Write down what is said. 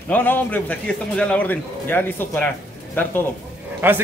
No, no, hombre, pues aquí estamos ya a la orden, ya listos para dar todo. Así.